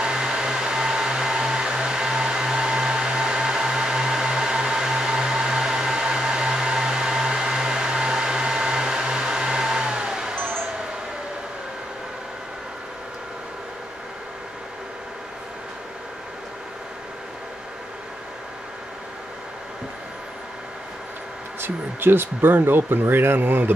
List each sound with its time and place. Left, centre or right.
0.0 s hair dryer: centre
10.3 s wind chime: right
21.5 s speech: right